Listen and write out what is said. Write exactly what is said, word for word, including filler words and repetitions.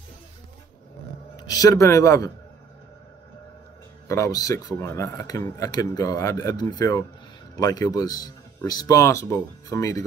Should have been eleven. But I was sick for one. I, I couldn't I couldn't go. I, I didn't feel like it was responsible for me to go.